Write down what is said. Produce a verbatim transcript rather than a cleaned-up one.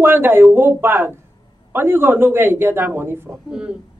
One guy a whole bag. Only God know where he get that money from. Mm.